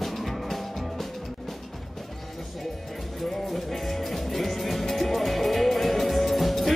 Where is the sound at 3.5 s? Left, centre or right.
Centre.